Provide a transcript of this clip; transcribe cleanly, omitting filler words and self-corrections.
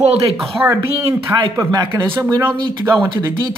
Called a carbine type of mechanism. We don't need to go into the details.